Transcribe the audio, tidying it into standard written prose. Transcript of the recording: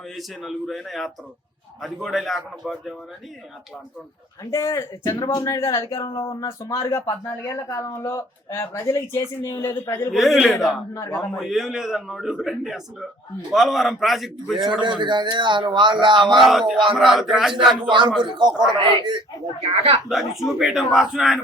వేసే నలుగురు అయినా యాత్ర అది కూడా లేకుండా పోద్దామని అట్లా అంటుంటారు. అంటే చంద్రబాబు నాయుడు గారు అధికారంలో ఉన్న సుమారుగా 14 ఏళ్ల కాలంలో ప్రజలకు చేసింది ఏం లేదు, ప్రజలకు ఏం లేదా? వామ్మో, అంటున్నారు కదా మరి. ఏం లేదన్నాడు ఎవరండి అసలు? పోలవరం ప్రాజెక్టు పోయి ఏం లేదు చూడమను. కానీ ఆయన వాళ్ళ అమరావతి రాజధాని వాన గురించి. ఇప్పుడు అది చూపించడం కోసం ఆయన.